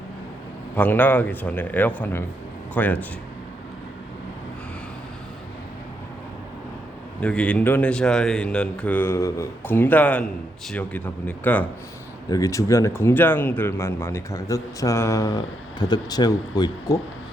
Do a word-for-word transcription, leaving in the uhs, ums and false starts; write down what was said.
방 나가기 전에 에어컨을 꺼야지. 여기 인도네시아에 있는 그 공단 지역이다 보니까 여기 주변에 공장들만 많이 가득 차 가득 채우고 있고.